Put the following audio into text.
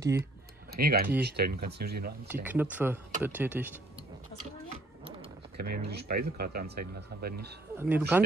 Kann ich gar nicht bestellen, kannst du nur die nur Die anzeigen. Knöpfe betätigt. Ich kann mir nur die Speisekarte anzeigen lassen, aber nicht. Nee, du kannst.